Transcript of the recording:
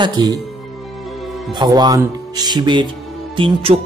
ভগবান শিবের তিন চোখ।